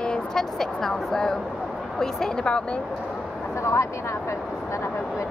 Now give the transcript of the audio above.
It's 10 to 6 now, so what are you saying about me? I said I like being out of focus, and then I hope you